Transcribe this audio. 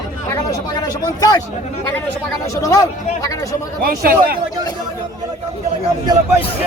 পাকা 900, পাকা 950, পাকা 900, পাকা 900 ডবল, পাকা 900, পাকা 900।